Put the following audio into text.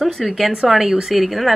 സ്വീക്കൻസും ആണ് യൂസ് ചെയ്തിരിക്കുന്നത്.